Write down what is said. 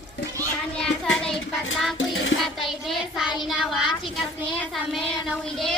2024-25ನೇ ಸಾಲಿನ ವಾರ್ಷಿಕ ಸ್ನೇಹ ಸಮ್ಮೇಳನವು ಇದೇ.